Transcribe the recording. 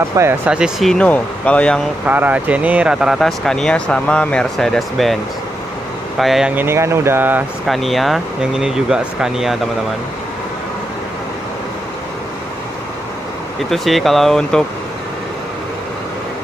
Apa ya, sasis Hino. Kalau yang ke arah Aceh ini rata-rata Scania sama Mercedes-Benz. Kayak yang ini kan udah Scania, yang ini juga Scania teman-teman. Itu sih kalau untuk.